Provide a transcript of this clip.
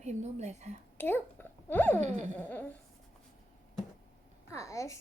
พิมพ์รูปอะไรคะ ขอ